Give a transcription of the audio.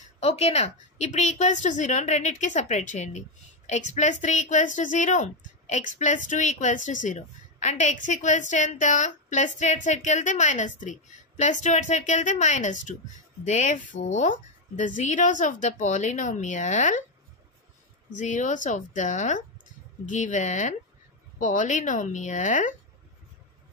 ఓకేనా? ఇప్పుడు equals to zero అని రెండింటికి సపరేట్ చేయండి. X plus 3 equals to 0, x plus 2 equals to 0. అంటే X equals to ఎంత? ప్లస్ త్రీ అటు సైడ్కి వెళ్తే minus three, plus two అటు సైడ్కి వెళ్తే minus two. Therefore, the zeros of the polynomial, zeros of the given polynomial.